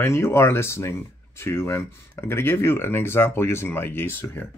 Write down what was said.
When you are listening to, and I'm going to give you an example using my Yaesu here.